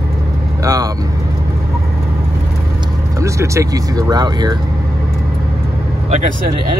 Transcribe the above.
I'm just going to take you through the route here. Like I said, it ended